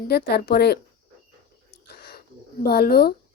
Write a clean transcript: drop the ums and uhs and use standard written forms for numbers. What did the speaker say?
তারপরে ভালো।